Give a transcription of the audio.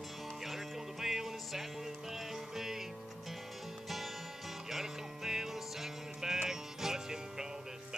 Yonder comes a man with a sack on his back, babe. Yonder comes a man with a sack on his back. Watch him crawl this.